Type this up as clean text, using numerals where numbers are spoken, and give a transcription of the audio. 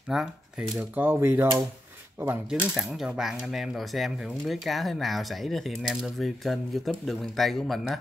Đó thì được có video, có bằng chứng sẵn cho bạn anh em rồi xem, thì muốn biết cá thế nào xảy ra thì anh em lên kênh YouTube Đường Miền Tây của mình á.